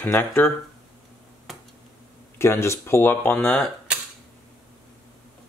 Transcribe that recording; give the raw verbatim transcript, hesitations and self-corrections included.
Connector. Again, just pull up on that.